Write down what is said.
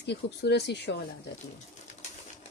इसकी खूबसूरत सी शॉल आ जाती है।